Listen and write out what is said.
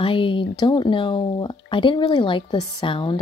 I don't know, I didn't really like the sound.